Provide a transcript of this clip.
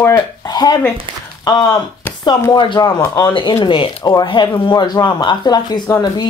Or having some more drama on the internet or having more drama. I feel like it's going to be